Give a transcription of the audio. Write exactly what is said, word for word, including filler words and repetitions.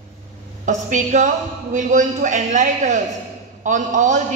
A speaker who will going to enlighten us on all.